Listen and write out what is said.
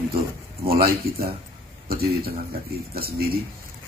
Untuk mulai kita berdiri dengan kaki kita sendiri.